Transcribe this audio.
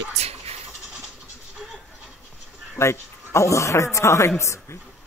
Like, a lot of times.